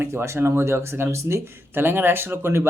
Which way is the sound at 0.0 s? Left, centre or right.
Right.